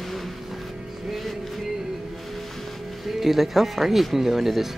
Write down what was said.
Dude, like how far you can go into this.